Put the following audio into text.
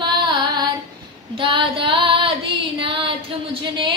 પાર, દાદા દીનાથ મુજને.